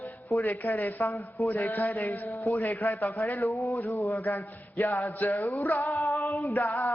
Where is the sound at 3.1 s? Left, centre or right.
Left.